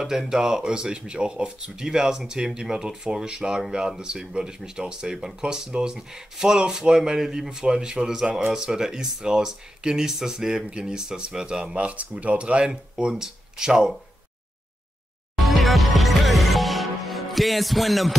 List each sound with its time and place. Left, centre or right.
0.0 s speech: centre
8.3 s speech: right
8.5 s speech: centre
15.3 s music: centre